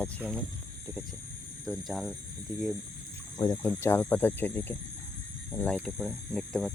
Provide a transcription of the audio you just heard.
আছি আমি, ঠিক আছে। তো জাল এদিকে ওই দেখো জাল পাতাচ্ছে এদিকে লাইটে করে দেখতে পাচ্ছি।